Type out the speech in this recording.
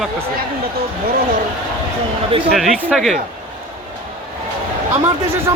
লাগতেছে। আগুনটা তো বড় হওয়ার সম্ভাবনা বেশি। এটা রিস্ক থাকে। আমার দেশের।